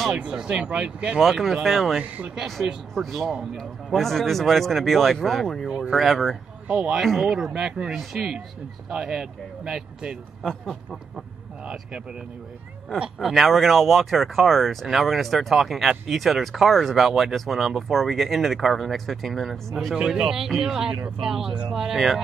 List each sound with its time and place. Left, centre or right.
0.2 s speech: centre
1.2 s speech: centre
5.9 s speech: centre
6.7 s speech: right
7.0 s speech: centre
7.5 s speech: centre
7.9 s speech: centre
8.9 s speech: centre
10.4 s speech: centre
13.2 s speech: centre
20.1 s speech: centre